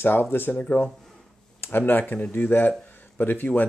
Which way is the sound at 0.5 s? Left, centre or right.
Left.